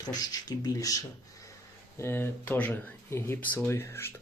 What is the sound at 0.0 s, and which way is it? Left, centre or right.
Speech, left.